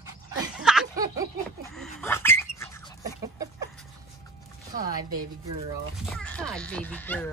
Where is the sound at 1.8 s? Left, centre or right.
Centre.